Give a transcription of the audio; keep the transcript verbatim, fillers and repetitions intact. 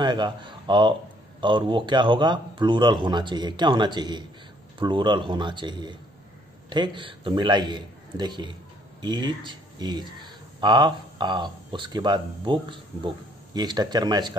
आएगा और और वो क्या होगा? प्लूरल होना चाहिए। क्या होना चाहिए? प्लूरल होना चाहिए। ठीक, तो मिलाइए, देखिए each each, of of, उसके बाद बुक्स बुक, ये स्ट्रक्चर मैच कर।